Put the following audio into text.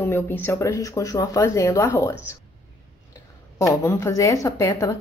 O meu pincel pra gente continuar fazendo a rosa. Ó, vamos fazer essa pétala.